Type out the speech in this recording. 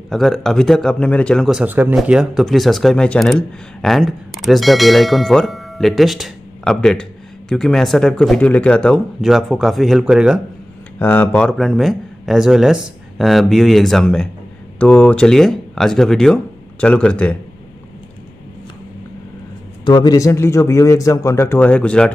अगर अभी तक आपने मेरे चैनल को सब्सक्राइब नहीं किया तो please subscribe my channel and press the bell icon for latest update, क्योंकि मैं ऐसा टाइप का वीडियो लेके आता हूँ जो आपको काफ़ी हेल्प करेगा पावर प्लांट में as well as BOE exam में। तो चलिए आज का वीडियो चालू करते हैं। तो अभी रिसेंटली जो BOE exam conduct हुआ है गुजरात।